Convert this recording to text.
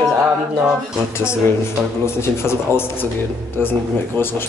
Abend noch. Gottes Willen, fang bloß nicht den Versuch auszugehen. Das ist eine größere.